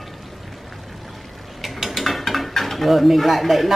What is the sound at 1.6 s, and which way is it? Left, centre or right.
Speech, centre.